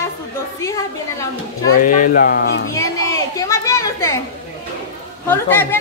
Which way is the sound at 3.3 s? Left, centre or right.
Centre.